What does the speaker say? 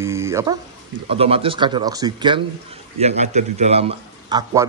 Otomatis kadar oksigen yang ada di dalam akuarium.